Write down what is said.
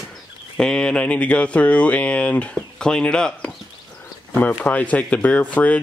And I need to go through and clean it up. I'm going to probably take the beer fridge.